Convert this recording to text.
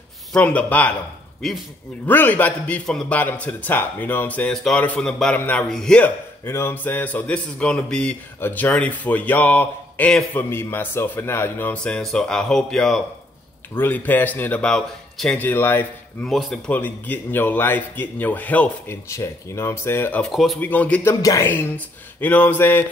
From the bottom. We really about to be from the bottom to the top, you know what I'm saying? Started from the bottom, now we here, you know what I'm saying? So this is going to be a journey for y'all and for me, myself, and now, you know what I'm saying? So I hope y'all really passionate about changing your life, most importantly, getting your life, getting your health in check, you know what I'm saying? Of course, we gonna get them gains, you know what I'm saying?